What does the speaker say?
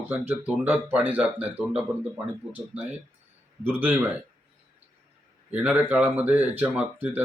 लोकांच्या तोंडात पाणी जात नाही, तोंडापर्यंत पाणी पोचत नाही, दुर्दैव आहे. येणाऱ्या काळामध्ये याच्या बाबतीत.